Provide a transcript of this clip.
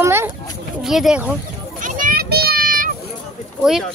मैं ये देखो। कोई।